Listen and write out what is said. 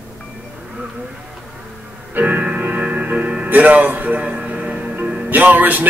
You know, young rich.